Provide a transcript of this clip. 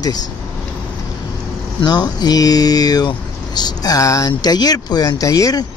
¿No? Y anteayer, pues anteayer.